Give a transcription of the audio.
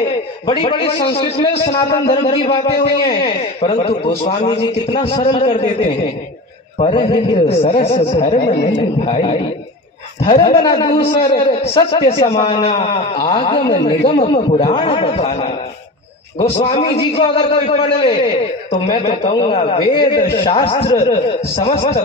बड़ी बड़ी संस्कृत में सनातन धर्म की बातें हुई हैं, परंतु गोस्वामी जी कितना सरल कर देते हैं। परहित सरस धर्म नहीं भाई, धर्म न दूसर सत्य समाना, आगम निगम पुराण बखाना। गोस्वामी जी को अगर कोई पढ़ ले तो मैं तो कहूंगा वेद शास्त्र समस्त।